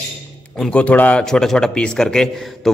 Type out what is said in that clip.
उनको थोड़ा छोटा छोटा पीस करके तो।